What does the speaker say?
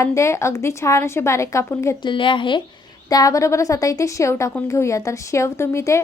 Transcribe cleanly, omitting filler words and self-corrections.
कांदे अगदी छान असे बारीक कापून घेतलेले आहे. त्याबरोबरच आता इथे शेव टाकून घेऊया. तर शेव तुम्ही ते.